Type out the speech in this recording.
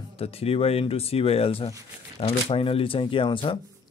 त 3y into C भइहाल्छ। हाम्रो फाइनली चाहिँ के आउँछ?